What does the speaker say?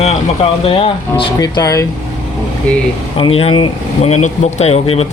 Makaon tayo ha. Biskuit tay. Okay. Ang iyang mga notebook tayo, okay ba?